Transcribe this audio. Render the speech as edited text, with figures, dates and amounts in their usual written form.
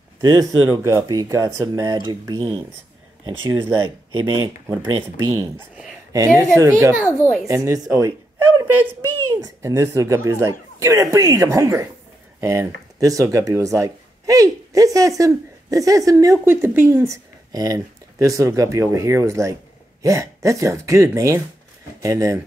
This little guppy got some magic beans. And she was like, hey man, I want to plant some beans. And this There's a little guppy, female voice. And this, oh wait, I want to plant some beans. And this little guppy was like, give me the beans, I'm hungry. And this little guppy was like, hey, this has some milk with the beans. And this little guppy over here was like, yeah, that sounds good, man. And then